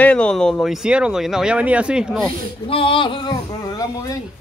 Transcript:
Lo hicieron, lo llenaron. ¿Ya venía así? No. No, nosotros lo arreglamos bien.